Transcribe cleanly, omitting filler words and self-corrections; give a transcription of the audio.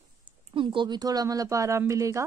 उनको भी थोड़ा मतलब आराम मिलेगा।